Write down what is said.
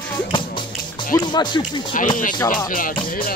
Pure Machu Picchu per scalare.